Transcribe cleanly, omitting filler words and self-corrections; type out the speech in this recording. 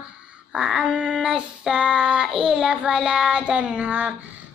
وأما السائل فلا تنهر.